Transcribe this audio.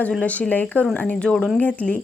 बाजूला शिलाई करून आणि जोडून घेतली.